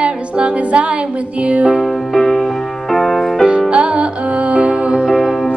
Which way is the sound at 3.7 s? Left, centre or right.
Right.